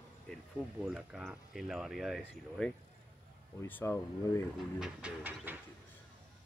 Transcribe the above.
El fútbol acá en la barriada de Siloé, hoy sábado 9 de julio de 2022.